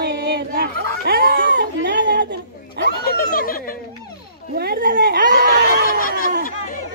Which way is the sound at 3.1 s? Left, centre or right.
Left.